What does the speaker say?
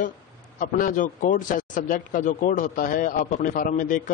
अपना जो कोड है, सब्जेक्ट का जो कोड होता है, आप अपने फार्म में देखकर।